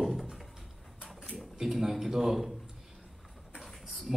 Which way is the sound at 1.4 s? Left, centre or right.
Centre.